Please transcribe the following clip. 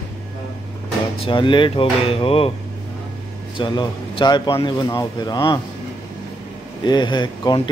अच्छा, लेट हो गए हो, चलो चाय पानी बनाओ फिर। हाँ, ये है।